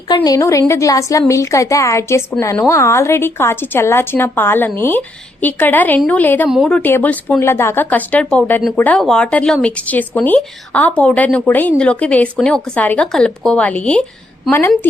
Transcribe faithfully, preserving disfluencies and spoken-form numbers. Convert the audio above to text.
ఇక్కడ నేను రెండు గ్లాసుల మిల్క్ అయితే యాడ్ చేసుకున్నాను. ఆల్రెడీ కాచి చల్లార్చిన పాలని ఇక్కడ రెండు లేదా మూడు టేబుల్ స్పూన్ల దాకా కస్టర్డ్ పౌడర్ను కూడా వాటర్లో మిక్స్ చేసుకుని ఆ పౌడర్ను కూడా ఇందులోకి వేసుకుని ఒకసారిగా కలుపుకోవాలి. మనం.